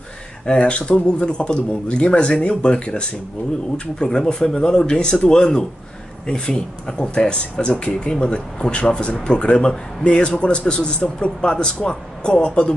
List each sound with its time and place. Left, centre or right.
0.5 s speech: left